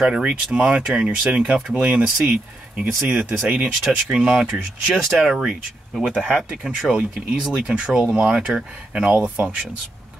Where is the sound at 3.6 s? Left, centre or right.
Centre.